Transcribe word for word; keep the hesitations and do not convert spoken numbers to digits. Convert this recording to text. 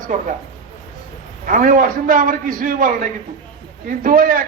কথা। আমি ওয়াসিম ভাই আমার কিছুই বলে না, কিন্তু কিন্তু ওই এক।